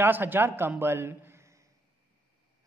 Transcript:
50,000 कंबल।